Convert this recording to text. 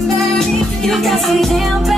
You got some damn.